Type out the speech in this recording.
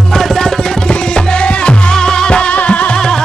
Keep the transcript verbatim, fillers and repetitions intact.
मदद की।